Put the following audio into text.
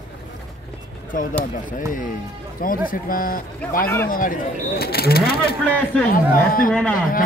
14-10 है। चौथो सेटमा बागलुङ अगाडि छ। राम्रो प्लेसिङ।